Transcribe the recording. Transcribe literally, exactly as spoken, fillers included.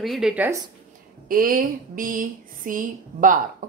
Read it as A B C bar.